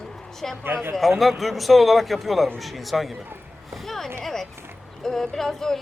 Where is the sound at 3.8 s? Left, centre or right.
Centre.